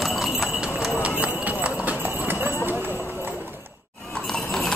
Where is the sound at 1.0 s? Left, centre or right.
Right.